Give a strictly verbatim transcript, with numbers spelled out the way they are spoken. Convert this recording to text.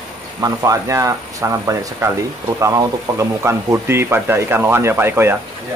Manfaatnya sangat banyak sekali, terutama untuk penggemukan bodi pada ikan lohan ya Pak Eko ya. Ya.